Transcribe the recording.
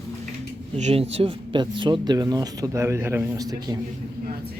Джинсів 599 гривень ось такі.